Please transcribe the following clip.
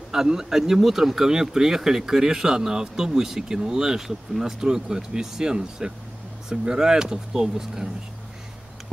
Одним утром ко мне приехали кореша на автобусике, ну, знаешь, чтобы на стройку отвезти, она всех собирает автобус, короче.